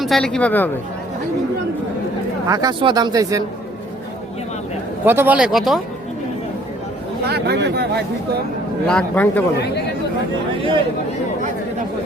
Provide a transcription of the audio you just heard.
চাইলে কিভাবে হবে? আকাশ ছোঁয়া দাম চাইছেন। কত বলে? কত লাখ ভাঙতে বলে।